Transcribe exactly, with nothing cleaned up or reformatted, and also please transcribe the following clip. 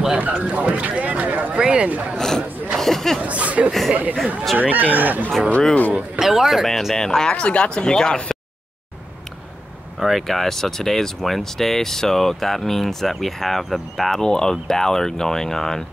Brayden. Drinking through It worked. The bandana. I actually got some water. you Got Alright guys, so today is Wednesday, so that means that we have the Battle of Ballard going on.